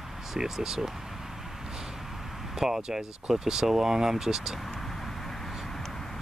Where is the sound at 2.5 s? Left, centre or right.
Centre.